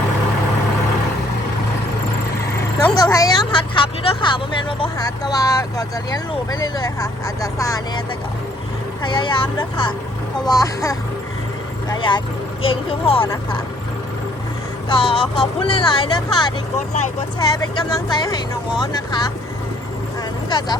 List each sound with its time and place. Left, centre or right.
2.8 s speech: centre
9.0 s speech: centre
14.8 s speech: centre
20.5 s speech: centre